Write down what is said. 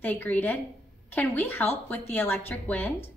They greeted. "Can we help with the electric wind?"